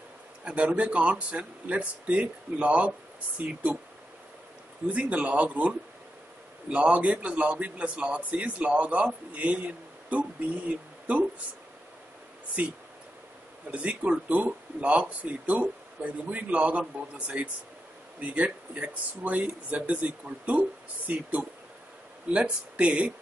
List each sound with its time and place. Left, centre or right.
0.4 s a man's voice: centre
4.8 s a man's voice: right
13.7 s a man's voice: right